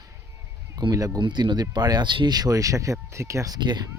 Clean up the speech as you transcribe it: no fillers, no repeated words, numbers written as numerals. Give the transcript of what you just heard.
কুমিল্লা গোমতী নদীর পাড়ে আছি। সরিষা ক্ষেত থেকে আজকে।